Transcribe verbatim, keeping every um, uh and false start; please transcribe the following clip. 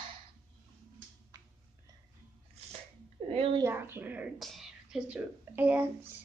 Really awkward because the ants.